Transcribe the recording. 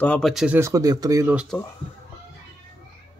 तो आप अच्छे से इसको देखते रहिए दोस्तों।